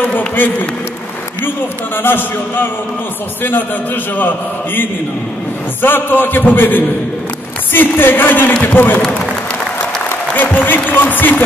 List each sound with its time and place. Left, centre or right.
0.0 s a man's voice: left
2.0 s a man's voice: left
10.3 s speech: left